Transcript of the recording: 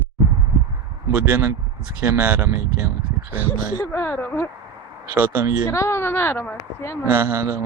Будинок з химерами якимось, я хрен знає. Химерами. Що там є? Херовими мерами. Химери. Ага, да.